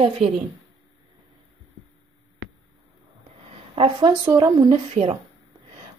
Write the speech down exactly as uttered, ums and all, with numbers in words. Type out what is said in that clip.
الكافرين. عفوا، صورة منفرة.